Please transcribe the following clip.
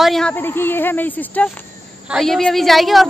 और यहाँ पे देखिए ये है मेरी सिस्टर और ये भी अभी जाएगी। और।